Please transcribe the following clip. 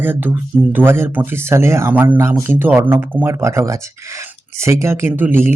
2025 সালে আমার নাম কিন্তু অর্ণব কুমার পাঠক আছে, সেইটা কিন্তু লিখলে।